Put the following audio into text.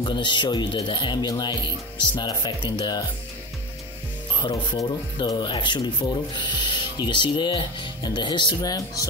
I'm gonna show you that the ambient light is not affecting the autophoto, the actually photo. You can see there and the histogram. So